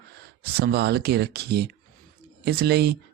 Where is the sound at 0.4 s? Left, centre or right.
Right.